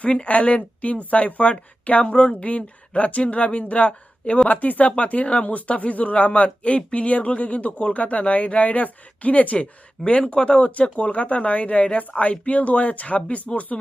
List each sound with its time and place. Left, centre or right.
0.0 s speech: left
10.1 s speech: left